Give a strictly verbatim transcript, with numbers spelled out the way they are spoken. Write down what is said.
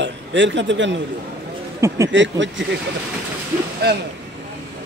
এর খাতির কেন হইলো? এই করছে।